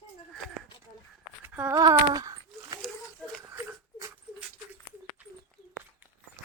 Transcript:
हा.